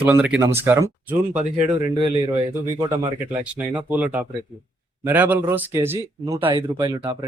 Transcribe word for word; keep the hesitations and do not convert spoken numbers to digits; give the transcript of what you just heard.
అందరికీ నమస్కారం. జూన్ పదిహేడు రెండు వేల ఇరవై ఐదు వికోట మార్కెట్ ఆక్షన్ అయిన పూల టాప్ రేట్లు. మెరాబల్ రోజ్ కేజీ నూట ఐదు రూపాయలు టాప్ రేట్.